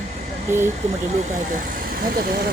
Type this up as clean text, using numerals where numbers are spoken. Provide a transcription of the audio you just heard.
हे इतके मोठे लोक आहेत, माहिती आहे का?